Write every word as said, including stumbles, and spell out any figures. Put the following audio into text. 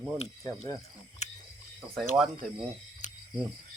มุ่นแซ่บเด้อ ต้องใส่อ้อนใส่หมู อืม